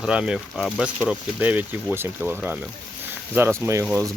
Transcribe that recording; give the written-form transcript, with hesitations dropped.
А без коробки 9,8 кг. Зараз ми його